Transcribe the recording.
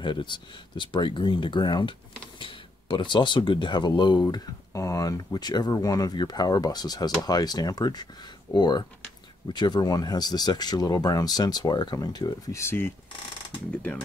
It's this bright green to ground. But it's also good to have a load on whichever one of your power buses has the highest amperage, or whichever one has this extra little brown sense wire coming to it. If you see, we can get down.